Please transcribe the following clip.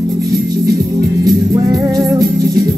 Well.